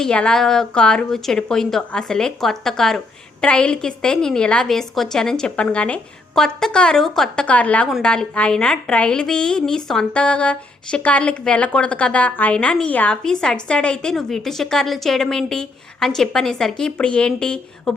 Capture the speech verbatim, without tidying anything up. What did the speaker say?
ఎలా కారు చెడిపోయిందో, అసలే కొత్త కారు ట్రయల్కి ఇస్తే నేను ఎలా వేసుకొచ్చానని చెప్పాను. కానీ కొత్త కారు కొత్త కారులాగా ఉండాలి. అయినా ట్రయల్వి నీ సొంత షికార్లకి వెళ్ళకూడదు కదా, అయినా నీ ఆఫీస్ అటు సైడ్ అయితే నువ్వు ఇటు షికార్లు చేయడం ఏంటి అని చెప్పనేసరికి ఇప్పుడు ఏంటి?